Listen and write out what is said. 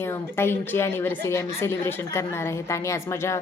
ताईंची anniversary आम्ही celebration करणार आहेत आणि आज माझ्या.